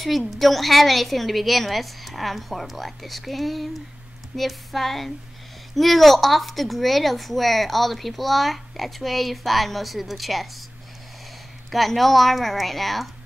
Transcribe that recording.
We don't have anything to begin with. I'm horrible at this game. Need to go off the grid of where all the people are. That's where you find most of the chests. Got no armor right now.